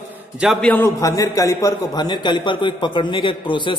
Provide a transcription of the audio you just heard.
जब भी हम लोग वर्नियर कैलिपर को एक पकड़ने का एक प्रोसेस।